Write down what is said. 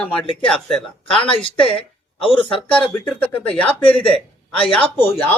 ಮಾಡ್ಲಿಕ್ಕೆ ಆಗ್ತಾ ಇಲ್ಲ. ಕಾರಣ ಇಷ್ಟೇ, ಅವರು ಸರ್ಕಾರ ಬಿಟ್ಟಿರ್ತಕ್ಕಂಥ ಆ್ಯಪ್ ಏನಿದೆ, ಆ ಆ್ಯಪ್ ಯಾವ.